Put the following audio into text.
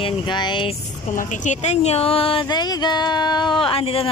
Ayan guys, kung makikita nyo, there you go. Andito na.